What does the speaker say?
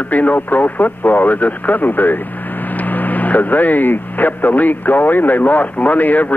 Be no pro football. There just couldn't be. Because they kept the league going. They lost money every